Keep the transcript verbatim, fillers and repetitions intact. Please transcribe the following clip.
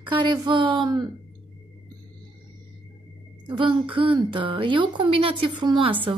care vă, vă încântă. E o combinație frumoasă.